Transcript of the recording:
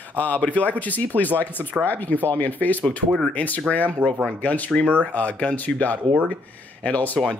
But if you like what you see, please like and subscribe. You can follow me on Facebook, Twitter, Instagram. We're over on Gunstreamer, guntube.org, and also on